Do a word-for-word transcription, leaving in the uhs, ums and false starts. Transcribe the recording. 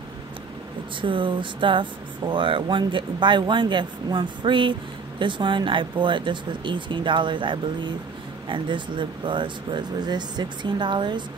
The two stuff for one get buy one get one free. This one I bought, this was eighteen dollars I believe, and this lip gloss was, was this sixteen dollars.